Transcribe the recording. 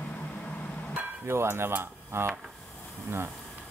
用完了嘛？好，那。